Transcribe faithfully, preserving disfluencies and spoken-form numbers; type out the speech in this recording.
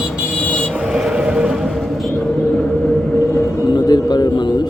নদীর পাড়ের মানুষ।